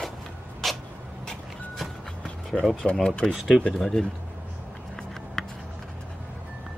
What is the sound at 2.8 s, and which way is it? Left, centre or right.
Speech, left.